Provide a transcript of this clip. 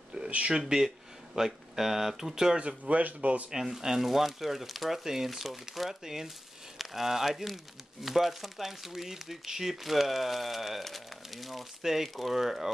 Should be like 2/3 of vegetables and 1/3 of protein. So the protein, I didn't, but sometimes we eat the cheap, you know, steak or